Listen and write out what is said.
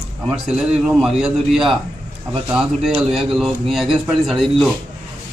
আমার ছেলের এরকম মারিয়া ধরিয়া আবার টানা তুটে লইয়া গেল, নিয়ে এগেন্স্ট পার্টি ছাড়িয়ে দিল।